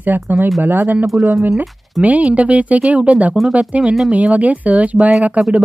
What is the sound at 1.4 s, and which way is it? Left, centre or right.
Speech, right.